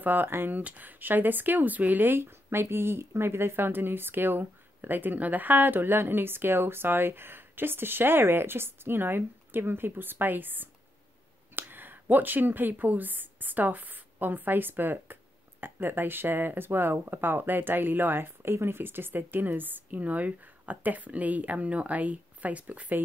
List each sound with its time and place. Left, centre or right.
0.0 s speech: right
0.6 s speech: right